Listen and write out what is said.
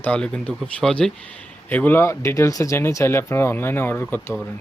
তাহলে কিন্তু খুব সহজেই এগুলো ডিটেলসে জেনে চাইলে আপনারা অনলাইনে অর্ডার করতে পারেন।